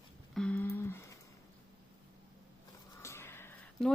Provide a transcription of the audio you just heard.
Ну,